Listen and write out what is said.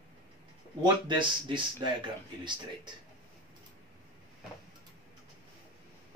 What does this diagram illustrate?